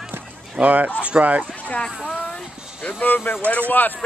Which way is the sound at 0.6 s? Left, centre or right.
Right.